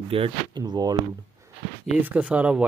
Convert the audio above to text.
Get involved. ये इसका सारा।